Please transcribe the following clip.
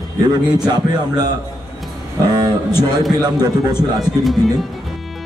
এবং এই চাপে আমরা জয় পেলাম গত বছর আজকেরই দিনে।